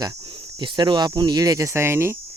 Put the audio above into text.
ते सर्व आपण इळ्याच्या सहाय्याने.